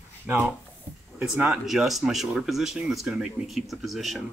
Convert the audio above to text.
Now, it's not just my shoulder positioning that's going to make me keep the position.